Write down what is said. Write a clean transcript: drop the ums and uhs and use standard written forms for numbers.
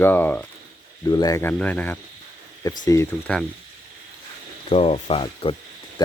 ก็ ดูแลกันด้วยนะครับ FC ทุกท่าน ก็ฝากกด